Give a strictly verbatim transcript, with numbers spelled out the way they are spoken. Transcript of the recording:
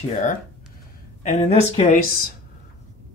Here. And in this case,